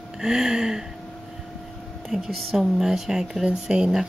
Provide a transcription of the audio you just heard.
Thank you so much. I couldn't say enough.